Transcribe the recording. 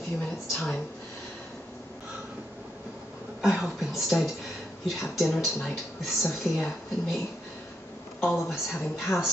A few minutes' time. I hope instead you'd have dinner tonight with Sophia and me. All of us having passed.